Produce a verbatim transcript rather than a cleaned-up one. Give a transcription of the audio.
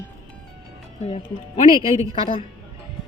ওই দেখো, অনেক, এই দেখি কাটা।